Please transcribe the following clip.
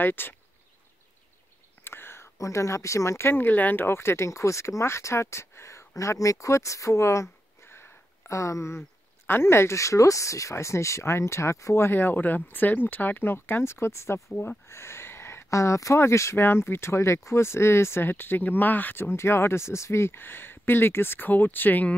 Und dann habe ich jemanden kennengelernt, auch der den Kurs gemacht hat und hat mir kurz vor Anmeldeschluss, ich weiß nicht, einen Tag vorher oder selben Tag noch, ganz kurz davor, vorgeschwärmt, wie toll der Kurs ist, er hätte den gemacht und ja, das ist wie billiges Coaching.